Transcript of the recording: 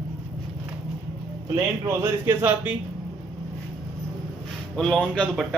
Plane trouser इसके साथ भी और लॉन का दुपट्टा।